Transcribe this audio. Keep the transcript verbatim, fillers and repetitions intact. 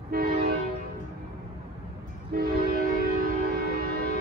(no speech)